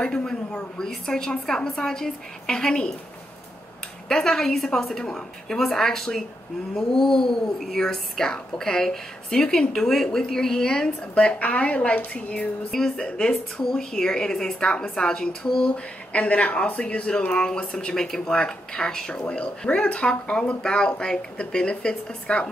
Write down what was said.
Doing more research on scalp massages, and honey, that's not how you're supposed to do them. You're supposed to actually move your scalp, okay? So you can do it with your hands, but I like to use this tool here. It is a scalp massaging tool, and then I also use it along with some Jamaican black castor oil. We're gonna talk all about like the benefits of scalp